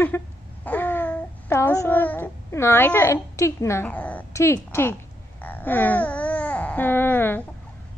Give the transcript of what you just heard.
তাও শোয়াচ্ছে না, এটা ঠিক না, ঠিক ঠিক, হ্যাঁ হ্যাঁ।